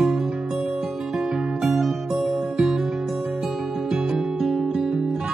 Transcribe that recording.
(no speech)